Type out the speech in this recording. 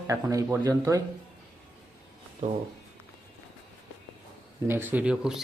এখন এই পর্যন্তই। তো নেক্সট ভিডিও খুব।